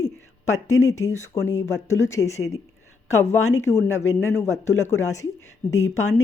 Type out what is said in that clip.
పత్తిని తీసుకొని వత్తులు చేసేది. కవ్వానికి ఉన్న వెన్నను వత్తులకు రాసి దీపాన్ని.